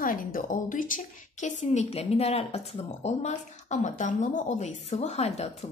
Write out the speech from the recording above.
Halinde olduğu için kesinlikle mineral atılımı olmaz ama damlama olayı sıvı halde atılım.